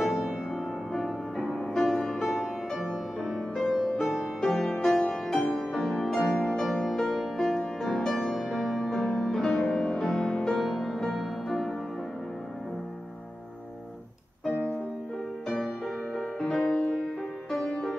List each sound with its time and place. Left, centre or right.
0.0 s music: centre
0.3 s music: centre
0.9 s music: centre
1.4 s music: centre
1.8 s music: centre
15.4 s music: centre